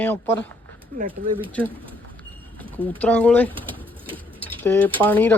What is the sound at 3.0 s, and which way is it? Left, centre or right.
Speech, centre.